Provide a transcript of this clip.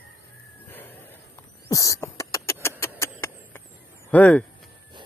Hei.